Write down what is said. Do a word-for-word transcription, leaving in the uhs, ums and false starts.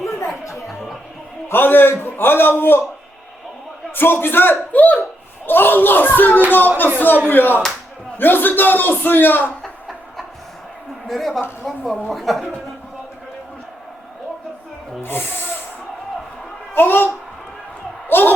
Olur belki ya. Hadi, hadi bu. Çok güzel. Vur. Allah seni ne yapmasın bu ya. Yazıklar olsun ya. Nereye baktı lan bu Abubakar? Oldu. Aman. Aman.